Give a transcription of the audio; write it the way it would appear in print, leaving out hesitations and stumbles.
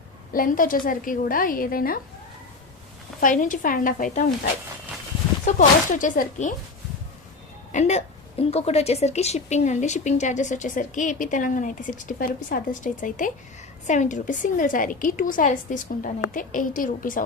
Length వచ్చేసరికి కూడా ఏదైనా 5 నుంచి 5.5 అయితే ఉంటాయి. సో కాస్ట్ వచ్చేసరికి, అండ్ ఇంకొకటి వచ్చేసరికి షిప్పింగ్ అండి. షిప్పింగ్ ఛార్జెస్ వచ్చేసరికి ఏపీ తెలంగాణ అయితే 65 rupees, other states అయితే 70 రూపీస్. సింగిల్ శారీకి. Two saris తీసుకుంటానైతే 80 rupees.